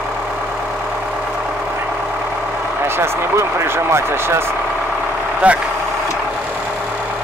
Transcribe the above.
А сейчас не будем прижимать, а сейчас так.